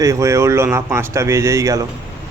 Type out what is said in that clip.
হয়ে উঠলো না, 5টা বেজেই গেল।